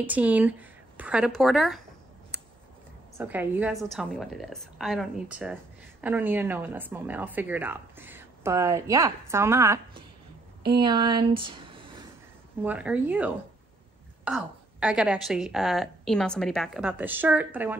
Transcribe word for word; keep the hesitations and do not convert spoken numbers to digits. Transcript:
eighteen Prêt-à-Porter. It's okay, you guys will tell me what it is. I don't need to, I don't need to know in this moment. I'll figure it out. But yeah, found that. And what are you? Oh, I gotta actually uh, email somebody back about this shirt, but I want